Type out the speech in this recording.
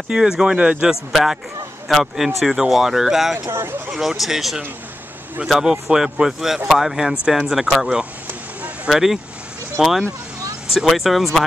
Matthew is going to just back up into the water. Back rotation. With double flip with 5 handstands and a cartwheel. Ready? 1, 2, wait, someone's behind.